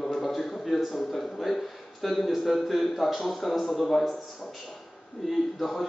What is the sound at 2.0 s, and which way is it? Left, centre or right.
A man's voice, centre.